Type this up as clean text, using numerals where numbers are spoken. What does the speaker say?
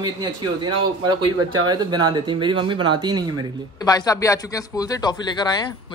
इतनी अच्छी होती है ना, वो मतलब कोई बच्चा आए तो बना देती है, मेरी मम्मी बनाती ही नहीं है मेरे लिए। भाई साहब भी आ चुके हैं स्कूल से, टॉफ़ी लेकर आए हैं।